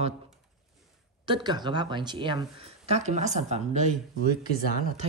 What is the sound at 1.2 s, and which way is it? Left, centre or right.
Speech, centre.